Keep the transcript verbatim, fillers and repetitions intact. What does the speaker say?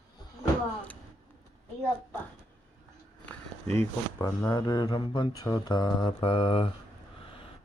우와, 이것 봐. 이것 봐, 나를 한번 쳐다봐.